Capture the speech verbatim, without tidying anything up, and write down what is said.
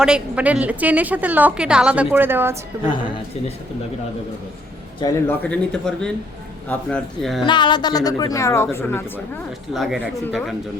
অনেক মানে চেনের সাথে লকেট আলাদা করে দেওয়া আছে তো। হ্যাঁ হ্যাঁ হ্যাঁ চেনের সাথে লকেট আলাদা করে হয়েছে। চাইলে লকেটে নিতে পারবেন আপনার, না, আলাদা আলাদা করে নেওয়ার option আছে, হ্যাঁ। জাস্ট লাগিয়ে রাখছি দেখার জন্য।